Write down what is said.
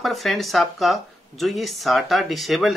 पर फ्रेंड्स आपका जो ये साटा डिसेबल्ड।